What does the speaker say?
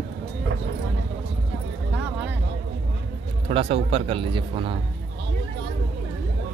थोड़ा सा ऊपर कर लीजिए फ़ोन। हाँ।